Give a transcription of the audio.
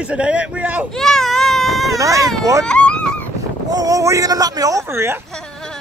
Today, ain't we out? Yeah! United won. Whoa, whoa, are you gonna knock me over here?